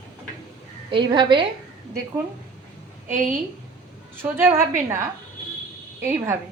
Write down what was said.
এইভাবে দেখুন, এই সোজাভাবে না, এইভাবে।